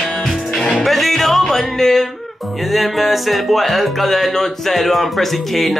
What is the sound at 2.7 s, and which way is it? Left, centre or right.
Music, centre.